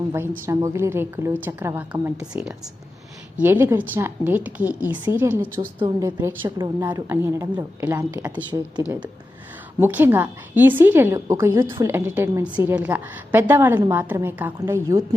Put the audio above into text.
వహించిన మొగిలి రేకులు, చక్రవాకం వంటి సీరియల్స్. ఏళ్లు గడిచిన నేటికి ఈ సీరియల్ని చూస్తూ ఉండే ప్రేక్షకులు ఉన్నారు అని అనడంలో ఎలాంటి అతిశయోక్తి లేదు. ముఖ్యంగా ఈ సీరియల్ ఒక యూత్ఫుల్ ఎంటర్టైన్మెంట్ సీరియల్గా పెద్దవాళ్ళను మాత్రమే కాకుండా యూత్ని